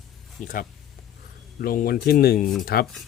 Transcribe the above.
นี่ครับ ลงวันที่1ทับ